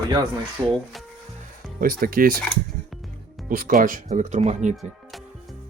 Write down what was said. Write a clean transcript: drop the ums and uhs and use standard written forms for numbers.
Я знайшов ось такий пускач електромагнітний.